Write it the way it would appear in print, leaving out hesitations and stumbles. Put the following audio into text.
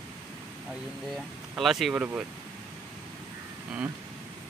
Oh, inde. Alasi pada buat.